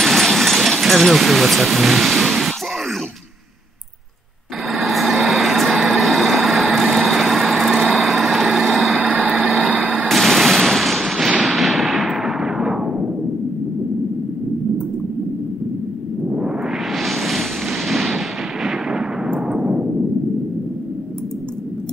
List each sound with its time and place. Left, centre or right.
0.0 s a sound: centre
4.6 s vehicle: centre
8.9 s vehicle: centre
9.8 s gunshot: centre
10.0 s gunshot: centre
11.4 s a sound: centre
16.3 s music: right
16.6 s a sound: centre
19.4 s timpani: centre